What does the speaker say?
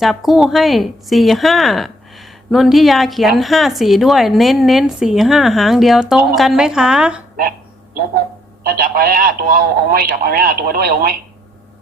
จับคู่ให้45นนทิยาเขียน54ด้วย เน้นเน้น45หางเดียวตรงกันไหมคะ แล้วก็ถ้าจับไปห้าตัวเอาไหมจับไปห้าตัวด้วยเอาไหม